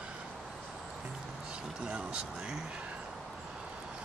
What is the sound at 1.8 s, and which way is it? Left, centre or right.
Speech, centre.